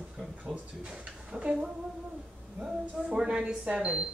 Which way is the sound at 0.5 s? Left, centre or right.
Centre.